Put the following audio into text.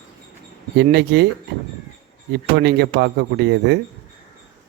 இன்றைக்கி இப்போ நீங்கள் பார்க்கக்கூடியது.